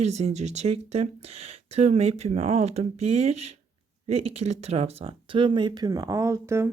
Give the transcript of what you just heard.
Bir zincir çektim. Tığımı ipimi aldım. Bir ve ikili trabzan. Tığımı ipimi aldım.